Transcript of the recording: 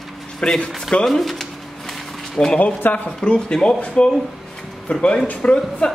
Sprich das Gönn, das man hauptsächlich braucht im Obstbau, für Bäume zu spritzen.